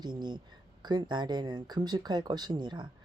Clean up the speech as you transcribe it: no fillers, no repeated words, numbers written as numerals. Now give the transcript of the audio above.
그날에는 금식할 것이니라.